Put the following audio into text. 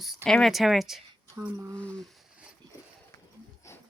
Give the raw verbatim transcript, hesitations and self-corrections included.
Evet evet. Tamam.